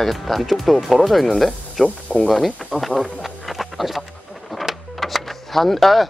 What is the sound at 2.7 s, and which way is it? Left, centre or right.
Speech, centre.